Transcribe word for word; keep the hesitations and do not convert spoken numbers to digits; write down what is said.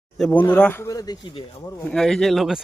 বন্ধুরা, এই যে লোকেশন।